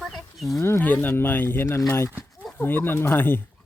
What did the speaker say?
เห็นอันใหม่ เห็นอันใหม่ เห็นอันใหม่